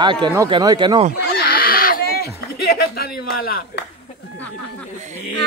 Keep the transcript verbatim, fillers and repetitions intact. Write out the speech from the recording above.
Ah, que no, que no y que no. Esta animala.